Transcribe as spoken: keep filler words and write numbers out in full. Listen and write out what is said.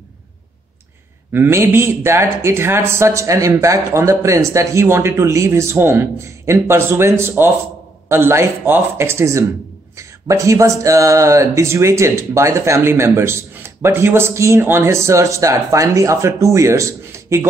Maybe that it had such an impact on the prince that he wanted to leave his home in pursuance of a life of asceticism. But he was uh, dissuaded by the family members. But he was keen on his search that finally after two years he got.